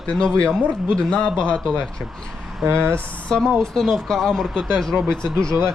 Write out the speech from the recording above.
Новий аморт буде набагато легше. Сама установка аморту теж робиться дуже легко.